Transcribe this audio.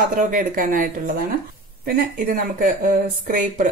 പാത്രമൊക്കെ എടുക്കാനായിട്ടുള്ളതാണ്. പിന്നെ ഇത് നമുക്ക് സ്ക്രേപ്പർ.